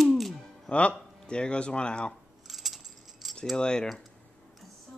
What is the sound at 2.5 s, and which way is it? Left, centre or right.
Keys jangling, centre.